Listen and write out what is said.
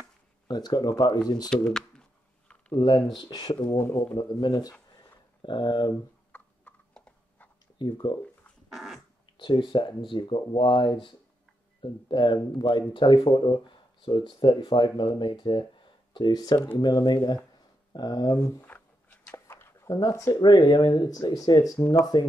It's got no batteries in, so the lens shutter won't open at the minute. You've got two settings. You've got wide and wide and telephoto, so it's 35mm to 70mm. And that's it really. I mean, it's like you say, it's nothing.